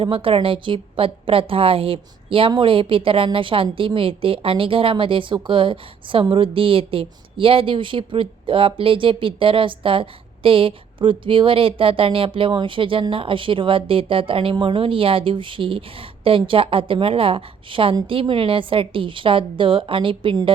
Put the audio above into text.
करण्याची प्रथा आहे. यामुळे पितरांना शांती मिळते आणि घरामध्ये सुख समृद्धी येते. या दिवशी आपले जे पितर असतात ते पृथ्वीवर येतात आणि आपल्या वंशजांना आशीर्वाद देतात आणि म्हणून या दिवशी त्यांच्या आत्म्याला शांती मिळण्यासाठी श्राद्ध आणि पिंड.